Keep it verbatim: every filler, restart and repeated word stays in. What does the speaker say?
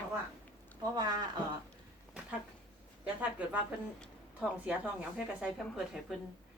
ราะว่า เพราะว่าเอ่อ ถ้า แต่ถ้าเกิดว่าเพิ่นท้องเสียท้องหยังเพิ่นก็ใส่แพมเพิร์สให้เพิ่น